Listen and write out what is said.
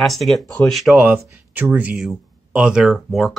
Has to get pushed off to review other more